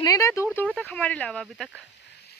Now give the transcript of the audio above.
नहीं रहा दूर दूर तक हमारे अलावा अभी तक।